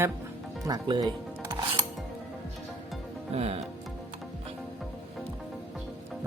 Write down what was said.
หนักเลย